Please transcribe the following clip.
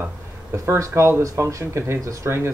The first call of this function contains a string as